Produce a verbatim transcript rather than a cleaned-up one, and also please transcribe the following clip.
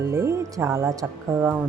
చాలా చక్కగా.